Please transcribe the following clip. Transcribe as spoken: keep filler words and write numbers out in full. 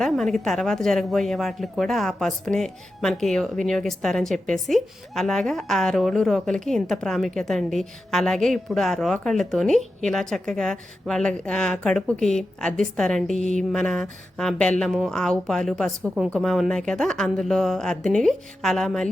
మనకి తర్వాత జరగబోయే వాటికి కూడా ఆ పసుపునే మనకి వినియోగిస్తారని చెప్పేసి అలాగా ఆ రోలు రోకలికి ఇంత ప్రాముఖ్యత అండి. అలాగే ఇప్పుడు ఆ రోకళ్ళతోని ఇలా చక్కగా వాళ్ళ కడుపుకి అద్దిస్తారండి. ఈ మన బెల్లము, ఆవు పాలు, పసుపు, కుంకుమ ఉన్నాయి కదా, అందులో అద్దినవి అలా మళ్ళీ.